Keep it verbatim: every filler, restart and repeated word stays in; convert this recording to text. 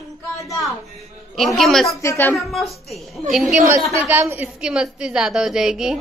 इनकी मस्ती कम, मस्ती इनकी मस्ती कम, इसकी मस्ती ज्यादा हो जाएगी।